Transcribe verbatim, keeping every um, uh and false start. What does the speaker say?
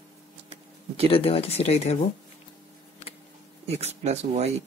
যেটা দেওয়া আছে সেটাই ধরবো, x plus Y.